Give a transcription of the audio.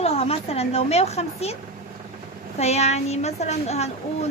مثلا لو 150، فيعني مثلا هنقول.